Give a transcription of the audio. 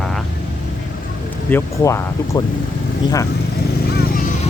เลี้ยวขวาทุกคนนี่ค่ะ